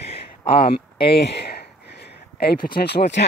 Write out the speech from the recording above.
A potential attack.